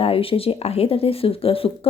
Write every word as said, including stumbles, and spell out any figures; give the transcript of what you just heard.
आयुष्य जे आहे तर ते सुख सुखकर.